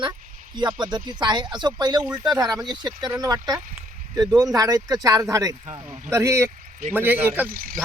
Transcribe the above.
की या पद्धतीचं आहे. असं पहिले उलट धरा, म्हणजे शेतकऱ्यांना वाटतं ते दोन झाडं आहेत का चार झाडं आहेत, तर हे एक म्हणजे एकच.